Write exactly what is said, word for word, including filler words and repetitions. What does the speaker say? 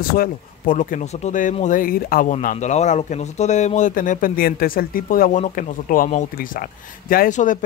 Suelo, por lo que nosotros debemos de ir abonando. Ahora, lo que nosotros debemos de tener pendiente es el tipo de abono que nosotros vamos a utilizar. Ya eso depende.